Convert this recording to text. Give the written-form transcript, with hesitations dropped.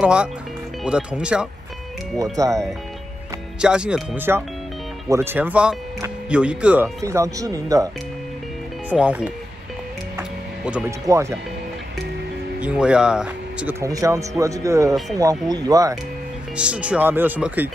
的话，我在桐乡，我在嘉兴的桐乡，我的前方有一个非常知名的凤凰湖，我准备去逛一下。因为啊，这个桐乡除了这个凤凰湖以外，市区好像没有什么可以。